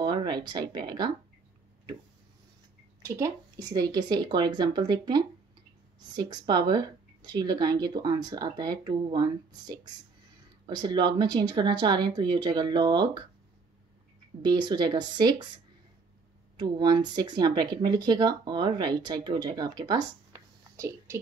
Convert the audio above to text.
और right side पे आएगा 2। ठीक है, इसी तरीके से एक और एग्जांपल देखते हैं। 6 पावर 3 लगाएंगे तो आंसर आता है 216, और इसे लॉग में चेंज करना चाह रहे हैं तो ये हो जाएगा लॉग, बेस हो जाएगा 6, 216 यहाँ ब्रैकेट में लिखिएगा और राइट साइड पे हो जाएगा आपके पास 3। ठीक।